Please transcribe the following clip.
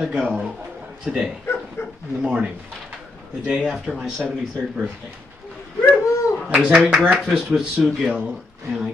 Ago today, in the morning, the day after my 73rd birthday, I was having breakfast with Sue Gill, and I